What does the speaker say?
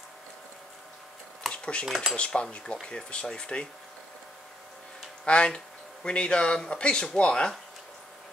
Just pushing into a sponge block here for safety. And we need a piece of wire.